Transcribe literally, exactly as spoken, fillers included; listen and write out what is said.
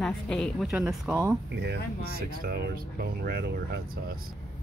That's eight. Which one, the skull? Yeah, six dollars. Bone rattler hot sauce.